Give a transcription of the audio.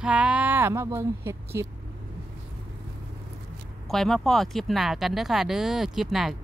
ค่ะ มาเบิ่งเฮ็ดคลิป ค่อยมาพ้อคลิปหน้ากันเด้อค่ะเด้อ คลิปหน้า